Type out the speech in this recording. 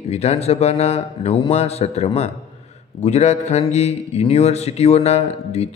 વિધાનસભાના નવમા સત્રમાં ગુજરાત ખાનગી યુનિવર્સિટીઓના.